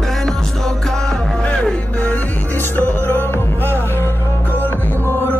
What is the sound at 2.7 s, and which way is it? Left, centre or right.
Music, left.